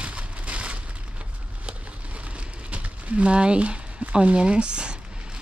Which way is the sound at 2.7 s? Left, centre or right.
Right.